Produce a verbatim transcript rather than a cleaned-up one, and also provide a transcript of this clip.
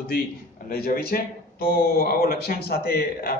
સુધી લઈ જવી છે. તો આવો લક્ષ્યાંક સાથે.